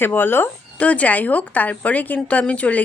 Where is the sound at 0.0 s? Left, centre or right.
Left.